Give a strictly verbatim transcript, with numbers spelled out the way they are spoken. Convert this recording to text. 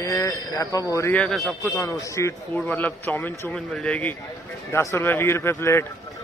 ये रैपअप हो रही है तो सब कुछ ਤੁਹਾਨੂੰ स्ट्रीट फूड मतलब चाउमीन चूमिन मिल जाएगी दस रुपये बीस रुपये प्लेट।